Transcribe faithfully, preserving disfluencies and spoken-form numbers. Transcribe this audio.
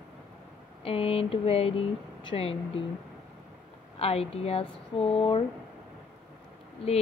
and very trendy ideas for ladies.